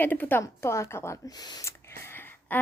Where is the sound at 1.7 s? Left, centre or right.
Left.